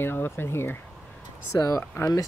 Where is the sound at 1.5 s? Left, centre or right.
Left.